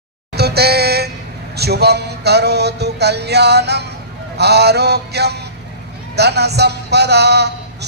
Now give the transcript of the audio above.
తే శుభం కరోతు కళ్యాణం ఆరోగ్యం ధన సంపద.